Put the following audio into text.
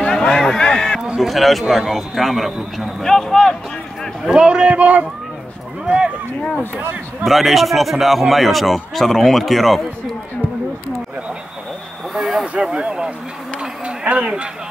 Ik doe geen uitspraak over cameraploegen zijn erbij. Gewoon Raymond! Draai deze vlog vandaag om mij of zo. Staat er al 100 keer op.